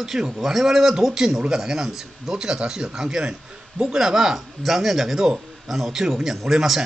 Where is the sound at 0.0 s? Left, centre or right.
Centre.